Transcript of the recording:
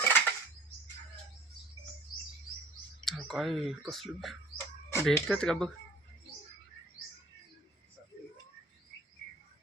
काय कसलं भेटतात का बघ.